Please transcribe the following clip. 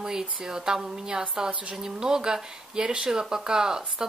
Мыть, там у меня осталось уже немного. Я решила, пока станок